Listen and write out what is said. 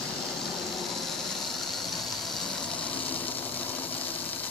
(no speech)